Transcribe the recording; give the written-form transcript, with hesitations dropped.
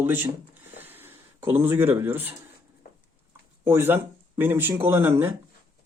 Olduğu için kolumuzu görebiliyoruz. O yüzden benim için kol önemli.